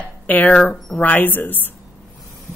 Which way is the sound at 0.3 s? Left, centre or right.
Left.